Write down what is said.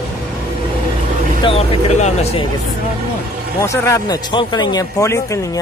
Bitta orqa крыло almashgan ekan. Mashina родной, чехол qilingan, полик qilingan.